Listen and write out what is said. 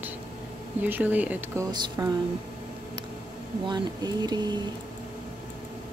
Usually it goes from 180.